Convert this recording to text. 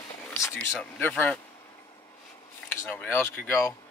Let's do something different because nobody else could go.